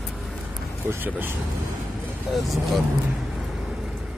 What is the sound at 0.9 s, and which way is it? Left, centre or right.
Speech, right.